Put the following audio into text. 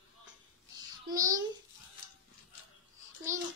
مين.